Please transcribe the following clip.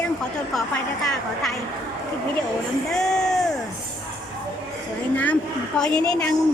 ยงขอโทษขออภัยนะคะขอไทยคลิปวิดีโอนำเด้อ สวยงามพอยังได้นั่ง